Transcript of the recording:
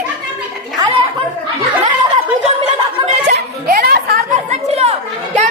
আরে এখন না, না, দুজন মিলে ধাক্কা মেরেছে। এরা সার্কাস দেখছিল।